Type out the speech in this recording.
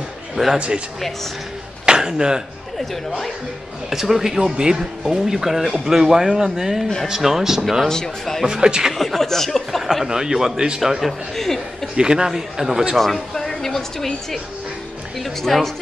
But that's it. Yes. And they're doing all right. Let's have a look at your bib. Oh, you've got a little blue whale on there. That's nice. No. Wants your phone. I'm afraid you can't have that. Wants your phone. I know, you want this, don't you? You can have it another time. Wants your phone. He wants to eat it. He looks tasty.